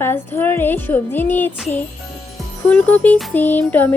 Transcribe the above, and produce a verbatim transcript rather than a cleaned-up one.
পাঁচ ধরনের সবজি নিয়েছি, ফুলকপি, সিম, টমেটো।